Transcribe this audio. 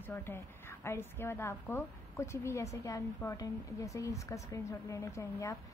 Shot है। और इसके बाद आपको कुछ भी जैसे कि आप इम्पोर्टेंट, जैसे कि इसका स्क्रीनशॉट लेने चाहेंगे आप।